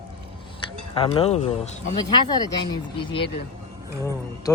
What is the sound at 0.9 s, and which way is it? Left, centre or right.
Speech, centre.